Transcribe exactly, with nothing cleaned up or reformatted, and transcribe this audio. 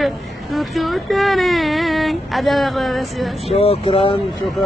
مكتوب التاريخ. هذا. شكرا شكرا.